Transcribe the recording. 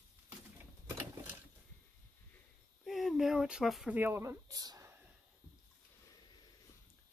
And now it's left for the elements.